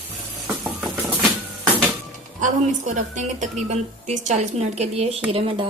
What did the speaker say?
अब हम इसको रख देंगे तकरीबन 30-40 मिनट के लिए शीरे में डाल।